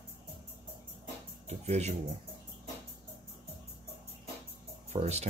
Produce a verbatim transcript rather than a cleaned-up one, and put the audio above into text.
The visual. First.